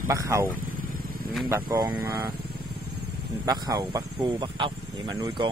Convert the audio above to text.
Bắt hàu, những bà con bắt hàu, bắt cua, bắt ốc để mà nuôi con.